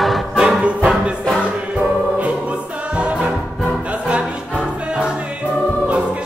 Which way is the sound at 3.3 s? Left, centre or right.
Centre.